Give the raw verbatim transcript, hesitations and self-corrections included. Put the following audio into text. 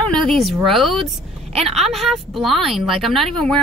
Don't know these roads, and I'm half blind. Like, I'm not even wearing